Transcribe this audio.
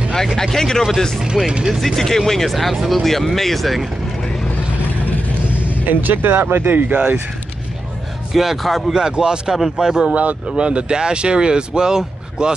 I can't get over this wing. This ZTK wing is absolutely amazing. And check that out right there, you guys. We got gloss carbon fiber around the dash area as well. Gloss.